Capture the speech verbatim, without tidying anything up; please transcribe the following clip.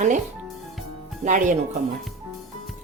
અને નાળિયેરનું ખમણ.